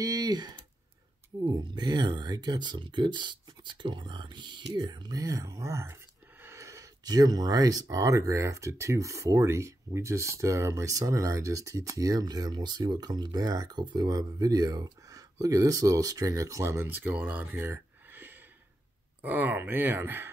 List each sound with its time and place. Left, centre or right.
0.0 s speech: centre